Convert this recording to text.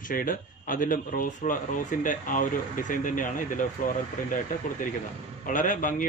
Shade. അതിലും റോസിന്റെ ആ ഒരു ഡിസൈൻ തന്നെയാണ് ഇതിൽ ഫ്ലോറൽ പ്രിന്റ് ആയിട്ട് കൊടുത്തിരിക്കുന്നത്. വളരെ ഭംഗി.